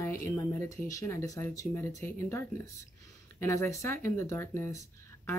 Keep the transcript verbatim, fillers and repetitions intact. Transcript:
In my meditation, I decided to meditate in darkness. And as I sat in the darkness, I